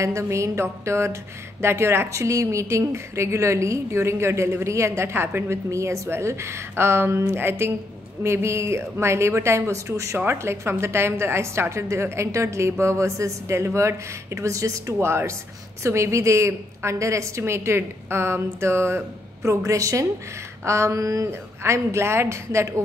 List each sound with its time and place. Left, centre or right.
0.0 s a woman's voice: right